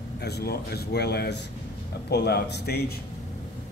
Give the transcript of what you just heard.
As well as a pull-out stage.